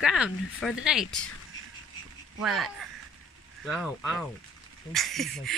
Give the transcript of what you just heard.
Ground for the night. What? Ow, ow. Don't squeeze my